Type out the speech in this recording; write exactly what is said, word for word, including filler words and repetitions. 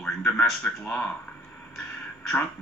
Domestic law. Trump.